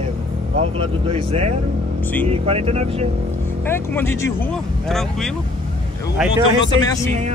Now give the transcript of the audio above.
Válvula do 2.0 e 49G. É, comandinho de rua, tranquilo. Eu montei o meu também assim. Hein,